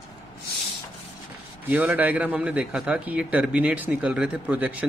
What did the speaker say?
ये वाला डायग्राम हमने देखा था कि ये टर्बिनेट्स निकल रहे थे प्रोजेक्शन।